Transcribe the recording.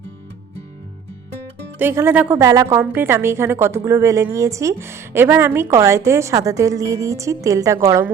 তো এখানে দেখো বেলা কমপ্লিট, আমি এখানে কতগুলো বেলে নিয়েছি। এবার আমি কড়াইতে সাদা তেল দিয়ে দিয়েছি, তেলটা গরম।